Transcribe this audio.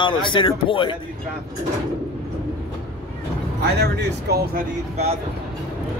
Of Cedar Point. I never knew skulls had to use the bathroom.